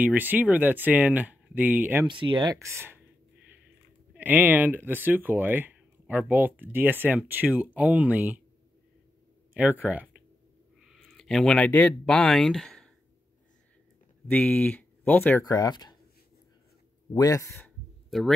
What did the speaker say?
The receiver that's in the MCX and the Sukhoi are both DSM2 only aircraft. And when I did bind the both aircraft with the